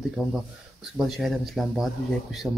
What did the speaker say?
दिखाऊंगा। उसके बाद शायद हम इस्लामाबाद भी जाए कुछ सामान।